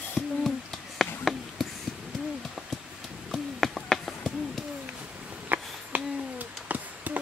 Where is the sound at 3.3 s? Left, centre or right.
Centre.